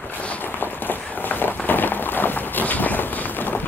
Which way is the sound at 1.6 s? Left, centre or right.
Left.